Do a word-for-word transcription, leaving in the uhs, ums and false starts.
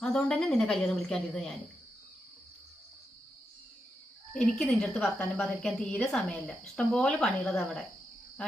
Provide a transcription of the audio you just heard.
അതുകൊണ്ട് തന്നെ നിന്നെ കല്യാണം വിളിക്കാണ്ടിരുന്നു ഞാൻ. എനിക്ക് നിന്റെ അടുത്ത് വർത്താനം പറഞ്ഞിരിക്കാൻ തീരെ സമയമില്ല. ഇഷ്ടംപോലെ പണിയുള്ളത് അവിടെ.